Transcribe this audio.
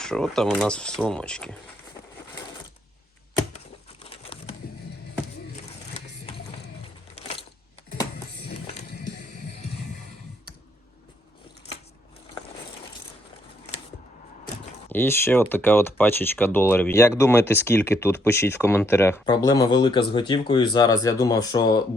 Що там у нас в сумочці? І ще от така от пачечка доларів. Як думаєте, скільки тут? Пишіть в коментарях. Проблема велика з готівкою. Зараз я думав, що